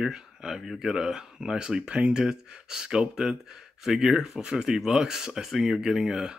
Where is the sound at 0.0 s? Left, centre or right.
Centre.